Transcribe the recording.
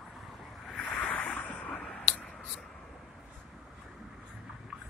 (no speech)